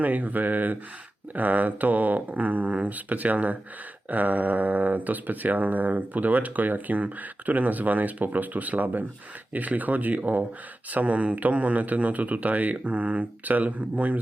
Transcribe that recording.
W to specjalne pudełeczko, które nazywane jest po prostu slabem. Jeśli chodzi o samą tą monetę, no to tutaj cel moim